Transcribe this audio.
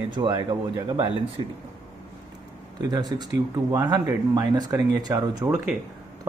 जो आएगा वो हो जाएगा बैलेंस CD। तो इधर 60 to 100 minus करेंगे चारों जोड़ के, तो।